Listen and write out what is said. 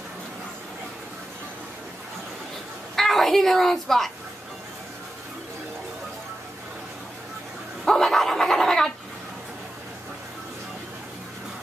Ow, I hit him in the wrong spot. Oh my god, oh my god, oh my god!